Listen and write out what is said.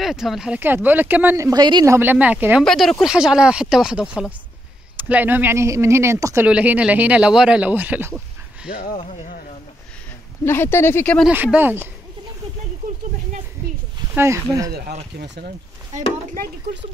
حبيتهم الحركات، بقول لك كمان مغيرين لهم الأماكن، يعني هم بيقدروا كل حاجة على حتة واحدة وخلاص. لا انهم يعني من هنا ينتقلوا لهنا لهنا لورا لورا لورا. لا هاي الناحية الثانية في كمان حبال. انت ممكن تلاقي كل صبح ناس بيجوا. هاي حبال. هذه الحركة مثلا. اي بابا تلاقي كل صبح.